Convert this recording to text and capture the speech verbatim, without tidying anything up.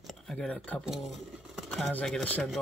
I got a couple cards I gotta send.